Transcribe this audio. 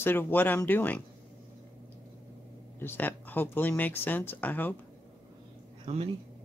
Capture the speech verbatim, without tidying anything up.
Of what I'm doing. Does that hopefully make sense? I hope. How many?